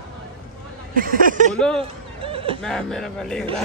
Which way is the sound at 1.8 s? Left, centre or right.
Centre.